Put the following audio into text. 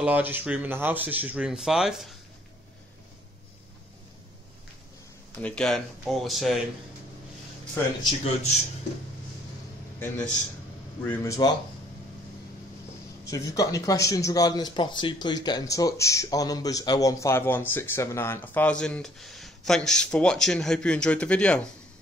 The largest room in the house, this is room 5. And again, all the same furniture goods in this room as well. So if you've got any questions regarding this property, please get in touch. Our number's 0151 679 1000. Thanks for watching. Hope you enjoyed the video.